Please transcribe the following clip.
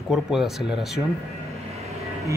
Cuerpo de aceleración.